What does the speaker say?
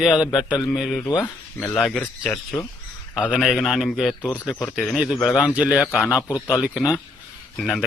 ಅದು ಬೆಟ್ಟದ ಮೇಲಿರುವ ಮಿಲಾಗ್ರಿಸ್ ಚರ್ಚು. ಅದನ್ನ ಈಗ ನಾನು ನಿಮಗೆ ತೋರಿಸ್ಲಿಕ್ಕೆ ಹೊರಟಿದ್ದೀನಿ. ಇದು ಬೆಳಗಾವಿ ಜಿಲ್ಲೆಯ ಖಾನಾಪುರ ತಾಲೂಕಿನ.